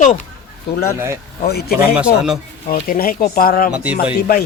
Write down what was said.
Tulad, Tinahi. oh, itinahi ko. Para mas ano, Oh, tinahi ko para matibay. Matibay.